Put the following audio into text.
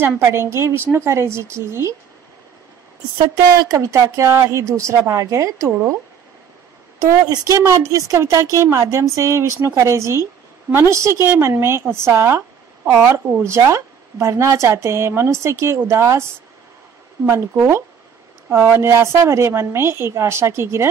हम पढ़ेंगे विष्णु खरे जी की ही सत्य कविता का ही दूसरा भाग है तोड़ो। तो इस कविता के माध्यम से विष्णु खरे जी मनुष्य के मन में उत्साह और ऊर्जा भरना चाहते हैं। मनुष्य के उदास मन को और निराशा भरे मन में एक आशा की किरण।